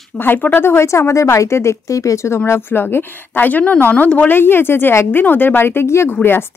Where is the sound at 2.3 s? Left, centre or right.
Left.